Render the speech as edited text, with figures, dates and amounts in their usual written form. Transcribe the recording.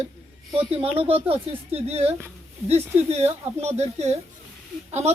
প্রতি মানবতা দৃষ্টি দিয়ে আপনাদেরকে।